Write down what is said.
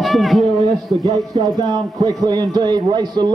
And furious, the gates go down quickly indeed. Race